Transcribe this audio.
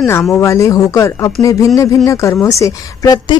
नामों वाले होकर अपने भिन्न भिन्न कर्मों से प्रत्येक।